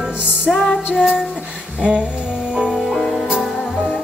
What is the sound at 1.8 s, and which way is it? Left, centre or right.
Music, right.